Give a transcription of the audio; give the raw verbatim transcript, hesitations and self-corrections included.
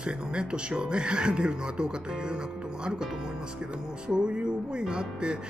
性のね、年をね、出るのはどうかというようなこともあるかと思いますけども、そういう思いがあって。